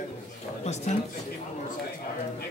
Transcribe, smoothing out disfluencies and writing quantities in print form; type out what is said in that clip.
Plus 10.